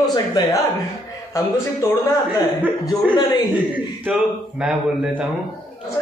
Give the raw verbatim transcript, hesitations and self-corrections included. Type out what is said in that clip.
हो सकता है यार, हमको सिर्फ तोड़ना आता है, जोड़ना नहीं। तो मैं बोल देता हूँ।